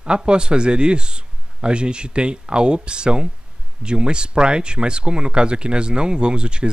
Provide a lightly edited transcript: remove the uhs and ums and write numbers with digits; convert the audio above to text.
Após fazer isso, a gente tem a opção de uma sprite, mas como no caso aqui nós não vamos utilizar